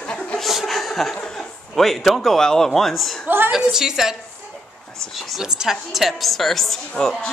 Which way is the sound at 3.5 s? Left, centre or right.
Centre.